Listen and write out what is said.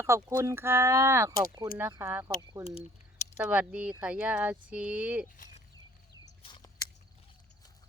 ขอบคุณค่ะ ขอบคุณนะคะ ขอบคุณ สวัสดีค่ะย่าอาชี